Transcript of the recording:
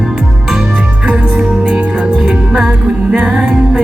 แต่เพื่อนสนิทกลับคิดมากกว่านั้นไป